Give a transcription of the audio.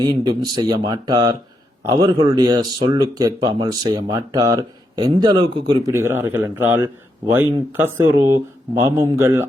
மீண்டும் செய்ய மாட்டார், அவர்களுடைய சொல்லுக்கேற்ப அமல் செய்ய மாட்டார். எந்த அளவுக்கு குறிப்பிடுகிறார்கள் என்றால், வைன் கசுரு, மமும்கள்.